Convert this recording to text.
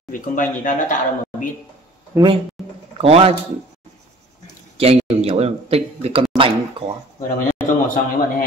Vietcombank thì ta đã tạo ra một bit. Không biết có chị anh dùng nhiều tích Vietcombank có. Vậy là mình đã cho màu xong, nếu bạn.